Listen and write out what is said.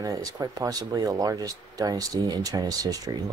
Is quite possibly the largest dynasty in China's history.